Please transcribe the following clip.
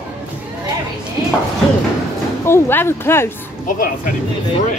Oh, that was close. I thought I was heading for.